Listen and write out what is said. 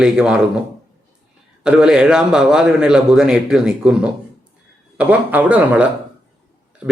മാറുന്നു. അതുപോലെ ഏഴാം ഭാവാധിപനുള്ള ബുധൻ 8-ൽ നിൽക്കുന്നു. അപ്പം അവിടെ നമ്മൾ